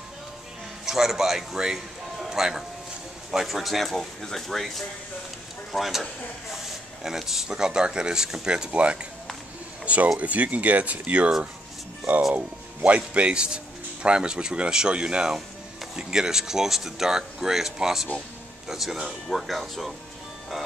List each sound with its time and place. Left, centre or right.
0.8 s speech: centre
2.1 s music: centre
3.3 s speech: centre; by 9.0 s right
10.1 s speech: right
12.4 s speech: right; by 19.9 s centre